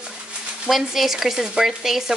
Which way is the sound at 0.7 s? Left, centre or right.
Centre.